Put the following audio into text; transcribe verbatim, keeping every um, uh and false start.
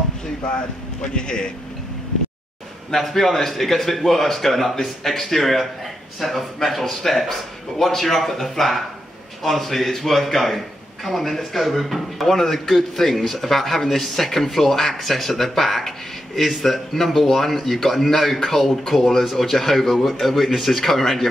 Not too bad when you're here. Now, to be honest, it gets a bit worse going up this exterior set of metal steps, but once you're up at the flat, honestly, it's worth going. Come on then, let's go, Rube. One of the good things about having this second floor access at the back is that, number one, you've got no cold callers or Jehovah's Witnesses coming around your